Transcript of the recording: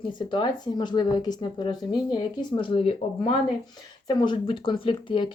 Ситуації, можливо, якісь непорозуміння, якісь можливі обмани. Це можуть бути конфлікти, які